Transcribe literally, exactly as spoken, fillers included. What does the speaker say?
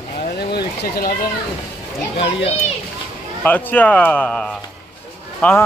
अरे वो रिक्शा चलाता है गाड़ियाँ। अच्छा, हाँ।